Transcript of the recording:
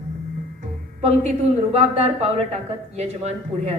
पंक्तीतून रुबाबदार पावलं टाकत यजमान पुढे आले.